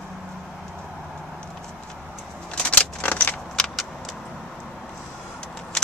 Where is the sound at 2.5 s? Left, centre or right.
Left.